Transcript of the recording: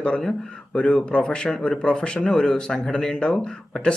പറഞ്ഞു, ഒരു പ്രൊഫഷന് ഒരു സംഘടനയുണ്ടാവും. ഒറ്റ.